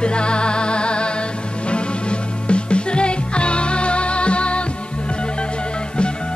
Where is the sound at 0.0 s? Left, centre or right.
Left.